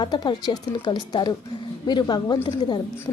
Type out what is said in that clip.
పాత పరిచయస్తుని కలుస్తారు. మీరు భగవంతునికి.